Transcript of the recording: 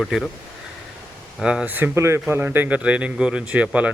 కొట్టిరు. సింపుల్గా చెప్పాలంటే ఇంకా ట్రైనింగ్ గురించి చెప్పాలంటే.